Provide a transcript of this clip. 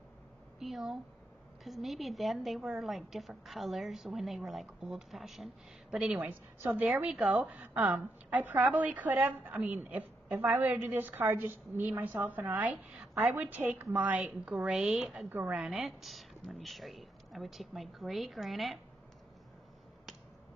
You know, because maybe then they were like different colors when they were like old fashioned. But anyways, so there we go. I probably could have, I mean, if I were to do this card, just me, myself, and I would take my gray granite. Let me show you. I would take my gray granite.